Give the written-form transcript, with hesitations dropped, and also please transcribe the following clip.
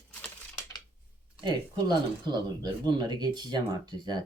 Evet, kullanım kılavuzları. Bunları geçeceğim artık zaten.